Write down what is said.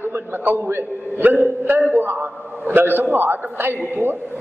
Của mình mà cầu nguyện dâng tên của họ, đời sống của họ trong tay của Chúa.